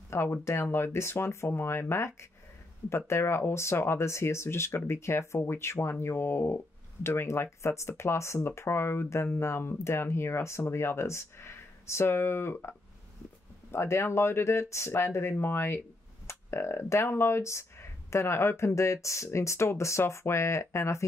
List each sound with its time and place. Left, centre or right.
0.1 s speech: left